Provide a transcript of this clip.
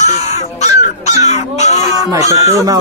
Nai tak tu na.